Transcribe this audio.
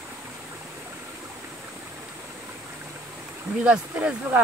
우리가 스트레스가